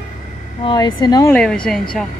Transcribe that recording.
Ó, esse não leu, gente, ó.